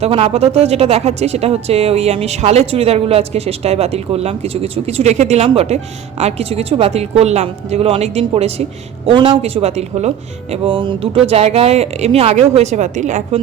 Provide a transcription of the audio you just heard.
তখন আপাতত যেটা দেখাচ্ছি সেটা হচ্ছে ওই আমি শালের চুড়িদারগুলো আজকে শেষটায় বাতিল করলাম, কিছু কিছু কিছু রেখে দিলাম বটে, আর কিছু কিছু বাতিল করলাম যেগুলো অনেক দিন পরেছি। ওড়নাও কিছু বাতিল হলো এবং দুটো জায়গায় এমনি আগেও হয়েছে বাতিল, এখন।